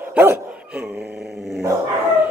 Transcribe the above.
(no speech)